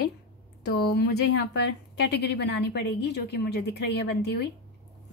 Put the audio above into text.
तो मुझे यहाँ पर कैटेगरी बनानी पड़ेगी जो कि मुझे दिख रही है बनती हुई।